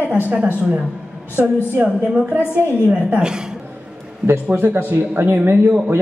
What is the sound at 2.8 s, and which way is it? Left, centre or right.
Speech, right.